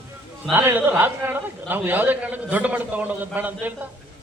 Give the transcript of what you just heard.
ನಾನು ಹೇಳೋದು, ರಾಜಕಾರಣ ನಾವು ಯಾವುದೇ ಕಾರಣಕ್ಕೂ ದೊಡ್ಡ ಮಟ್ಟಕ್ಕೆ ತಗೊಂಡೋಗೋದು ಬೇಡ ಅಂತ ಹೇಳ್ತಾ.